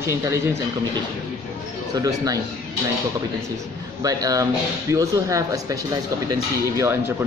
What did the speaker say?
Intelligence and communication. So those nine core competencies. But we also have a specialized competency if you're entrepreneur.